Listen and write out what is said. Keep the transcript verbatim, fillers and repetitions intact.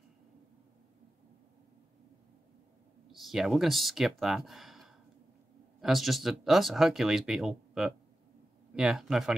Yeah, we're gonna skip that. That's just a, that's a Hercules beetle, but yeah, no funny.